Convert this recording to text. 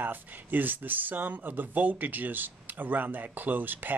Is the sum of the voltages around that closed path.